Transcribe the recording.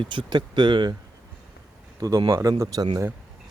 이 주택들도 너무 아름답지 않나요?